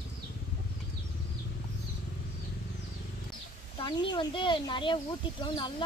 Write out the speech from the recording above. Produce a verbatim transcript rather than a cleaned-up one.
தண்ணி வந்து நிறைய ஊற்றிட்டோம். நல்லா.